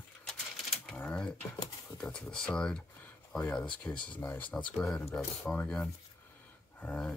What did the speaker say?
All right, put that to the side. Oh yeah, this case is nice. Now let's go ahead and grab the phone again. All right.